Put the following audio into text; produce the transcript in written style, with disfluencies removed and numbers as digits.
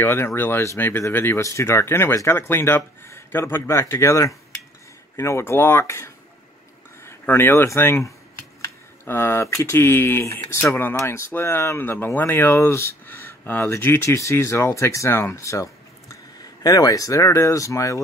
I didn't realize maybe the video was too dark. Anyways, got it cleaned up, got it put back together. If you know a Glock or any other thing, PT709 Slim, the Millennials, the G2Cs, it all takes down. So, anyways, there it is, my